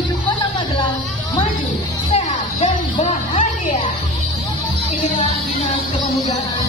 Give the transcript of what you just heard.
Kota Magelang maju, sehat, dan bahagia. Inilah Dinas Kepemudaan.